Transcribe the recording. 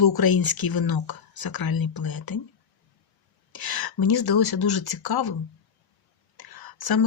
Український вінок «Сакральний плетень». Мені здалося дуже цікавим саме.